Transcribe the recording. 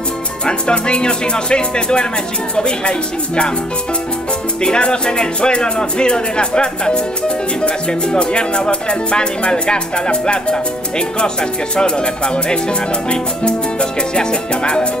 ¿Cuántos niños inocentes duermen sin cobija y sin cama? Tirados en el suelo en los nidos de las ratas, mientras que mi gobierno bota el pan y malgasta la plata en cosas que solo le favorecen a los ricos, los que se hacen llamar.